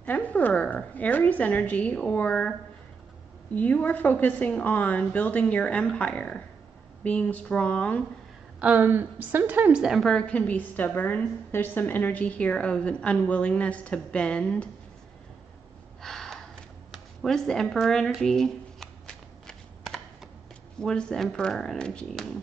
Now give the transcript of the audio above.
Emperor, Aries energy, or you are focusing on building your empire, being strong. Sometimes the Emperor can be stubborn. There's some energy here of an unwillingness to bend. What is the Emperor energy? What is the Emperor energy?